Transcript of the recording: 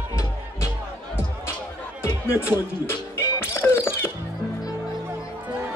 Next one, DJ.